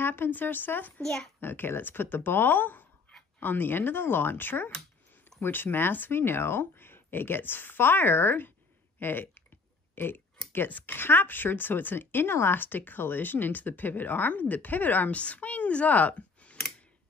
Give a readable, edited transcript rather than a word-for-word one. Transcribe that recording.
Happens there, Seth? Yeah. Okay, let's put the ball on the end of the launcher, which mass we know. It gets fired. It gets captured, so it's an inelastic collision into the pivot arm. The pivot arm swings up.